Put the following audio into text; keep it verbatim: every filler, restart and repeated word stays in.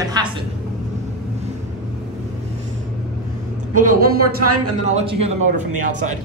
Pass it. We'll go one more time and then I'll let you hear the motor from the outside.